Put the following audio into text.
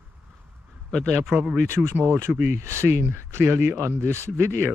But they are probably too small to be seen clearly on this video.